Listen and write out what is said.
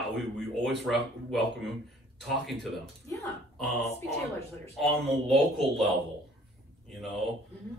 We always welcome talking to them. Yeah. Speak to your legislators. On the local level, you know,